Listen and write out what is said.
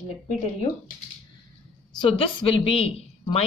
Let me tell you. So this will be